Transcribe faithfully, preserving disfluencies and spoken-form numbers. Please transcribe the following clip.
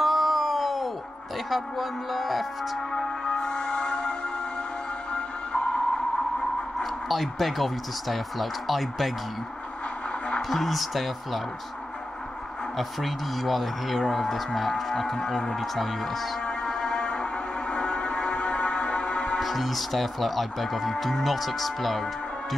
No! They had one left. I beg of you to stay afloat. I beg you. Please stay afloat. Afridi, you are the hero of this match. I can already tell you this. Please stay afloat, I beg of you. Do not explode. Do